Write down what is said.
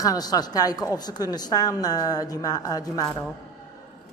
Gaan we straks kijken of ze kunnen staan, Dimaro.